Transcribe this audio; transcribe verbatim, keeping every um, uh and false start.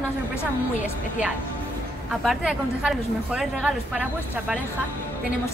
Una sorpresa muy especial. Aparte de aconsejaros los mejores regalos para vuestra pareja, tenemos